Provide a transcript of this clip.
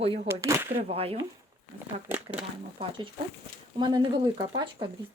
Його відкриваю. Ось так відкриваємо пачечку. У мене невелика пачка, 200.